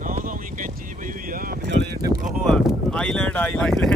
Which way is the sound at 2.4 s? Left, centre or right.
Centre.